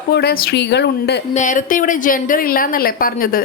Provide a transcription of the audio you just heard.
ഇവിടെ സ്ത്രീകളുണ്ട്. നേരത്തെ ഇവിടെ ജെൻഡർ ഇല്ല എന്നല്ലേ പറഞ്ഞത്.